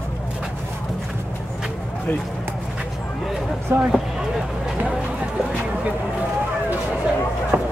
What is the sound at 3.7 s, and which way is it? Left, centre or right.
Speech, right.